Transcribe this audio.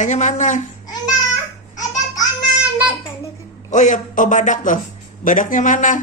Mana? Ada. Oh ya, oh badak tuh. Badaknya mana?